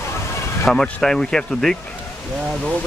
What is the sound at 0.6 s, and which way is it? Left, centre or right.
Speech, centre.